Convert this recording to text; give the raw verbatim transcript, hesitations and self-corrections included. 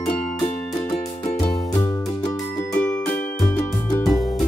(no speech)